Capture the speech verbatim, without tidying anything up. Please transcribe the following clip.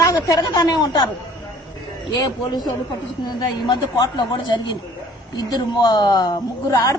తిరగతానే ఉంటారు. ఏ పోలీసు వాళ్ళు పట్టించుకునేదా? ఈ మధ్య కోర్టులో కూడా జరిగింది. ఇద్దరు ముగ్గురు ఆడ.